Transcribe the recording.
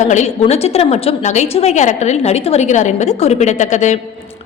படங்களில் குணச்சித்திரம் மற்றும் நகைச்சுவை கேரக்டரில் நடித்து வருகிறார் என்பது குறிப்பிடத்தக்கது.